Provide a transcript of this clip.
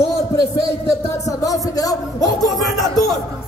Prefeito, deputado estadual, federal ou governador.